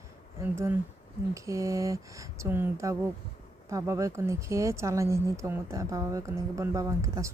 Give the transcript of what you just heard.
Ekdom hinkhe chwng tabuk baba bai kwnwi khe chalaini hinwi tongo ta, baba bai kwnwi khe boni baba hinkhe.